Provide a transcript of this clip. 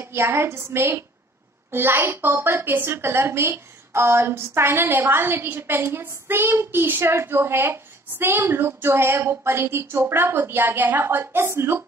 किया है, जिसमें light purple pastel colour में साइना नेहवाल ने टी शर्ट पहनी है। Same T shirt जो है, सेम लुक जो है वो परिणीति चोपड़ा को दिया गया है और इस लुक।